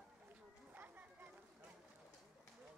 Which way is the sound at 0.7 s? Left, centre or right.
Right.